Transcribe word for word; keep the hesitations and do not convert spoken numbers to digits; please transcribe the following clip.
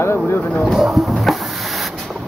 来个五六分钟。